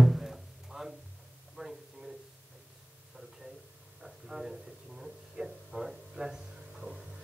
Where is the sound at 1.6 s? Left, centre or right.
Centre.